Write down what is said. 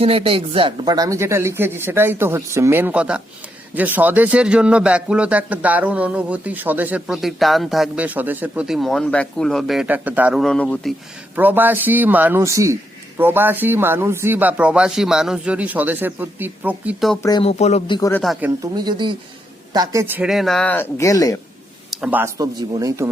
না এটা exact, but আমি যেটা লিখেছি সেটাই তো হচ্ছে মেন কথা, যে স্বদেশের জন্য ব্যাকুলতা একটা দারুণ অনুভূতি, স্বদেশের প্রতি টান থাকবে, স্বদেশের প্রতি মন ব্যাকুল হবে, এটা একটা দারুণ অনুভূতি। প্রবাসী মানুষই বা প্রবাসী মানুষ যদি স্বদেশের প্রতি প্রকৃত প্রেম উপলব্ধি করে থাকেন, তুমি যদি তাকে ছেড়ে না গেলে বাস্তব জীবনেই তুমি।